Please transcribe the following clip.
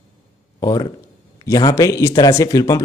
और यहाँ पे इस तरह से फ्यूल पंप।